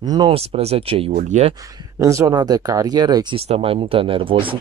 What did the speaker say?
19 iulie, în zona de carieră există mai multă nervozitate.